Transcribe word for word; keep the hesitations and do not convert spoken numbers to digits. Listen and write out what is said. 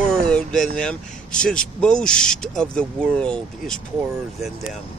Than them, since most of the world is poorer than them.